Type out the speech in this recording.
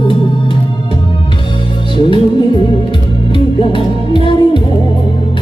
조용히 비가 내리네.